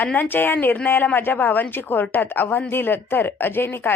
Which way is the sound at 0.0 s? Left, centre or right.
Left.